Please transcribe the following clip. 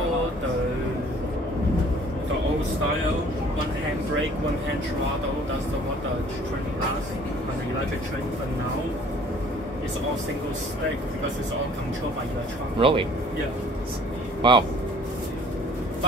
The old style, one hand brake, one hand throttle, that's what the train has on the electric train. But now it's all single stick because it's all controlled by electronics. Really? Yeah. Wow.